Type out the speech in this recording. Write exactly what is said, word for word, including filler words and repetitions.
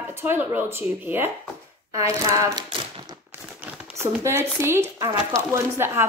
A toilet roll tube here. I have some birdseed, and I've got ones that have